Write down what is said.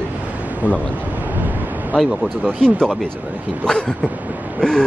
こんな感じ。あ、今こうちょっとヒントが見えちゃったね、ヒントが。